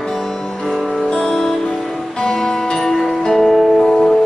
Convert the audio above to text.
(no speech)